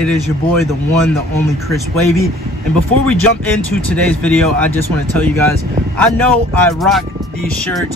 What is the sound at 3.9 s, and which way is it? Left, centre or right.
Speech, centre.